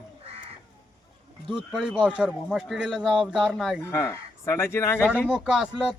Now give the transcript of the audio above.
दूध पळी बावशर मस्टडीला जबाबदार नाही. हा, सडाची नांगाची. सडमुख असलं.